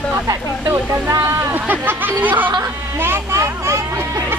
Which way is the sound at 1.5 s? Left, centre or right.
Right.